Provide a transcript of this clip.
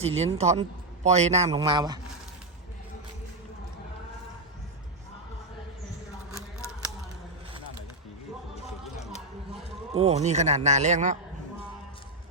สิรินธรปล่อยน้ำลงมาวะ โอ้ นี่ขนาดนาแรงเนาะ